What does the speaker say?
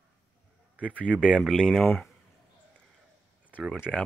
Good for you, Bambolino. Threw a bunch of